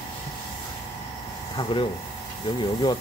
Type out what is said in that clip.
아, 그래요. 여기.